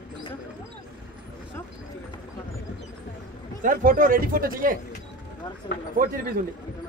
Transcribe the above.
Sir photo ready photo चाहिए? 40 rupees only.